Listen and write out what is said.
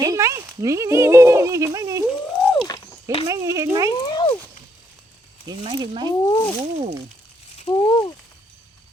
เห็นไหมนี่นี่นี่นี่เห็นไหมนี่ เห็นไหมนี่เห็นไหม เห็นไหมเห็นไหมโอ้ โอ้